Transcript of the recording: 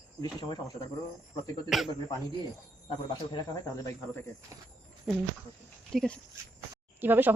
বৃষ্টির সময় সমস্যা, তারপরেও প্রত্যেকবার যদি একবার করে পানি দিয়ে তারপরে বাসায় উঠে রাখা হয় তাহলে বাইক ভালো থাকে। ঠিক আছে। কিভাবে।